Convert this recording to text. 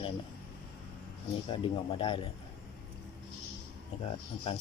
อะไรไหม อันนี้ก็ดึงออกมาได้เลย แล้วก็ทำการ